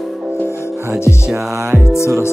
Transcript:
A dzisiaj coraz